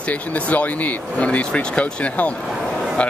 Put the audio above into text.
Station, this is all you need. One of these for each coach and a helmet.